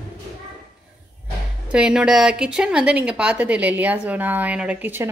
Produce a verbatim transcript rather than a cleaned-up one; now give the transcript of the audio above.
So என்னோடய kitchen வந்து நீங்கள் பார்த்தது இல்லை இல்லையா? ஸோ நான் என்னோடய கிச்சன்.